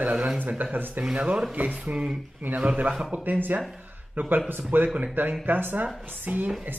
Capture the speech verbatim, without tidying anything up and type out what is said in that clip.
De las grandes ventajas de este minador, que es un minador de baja potencia, lo cual pues se puede conectar en casa sin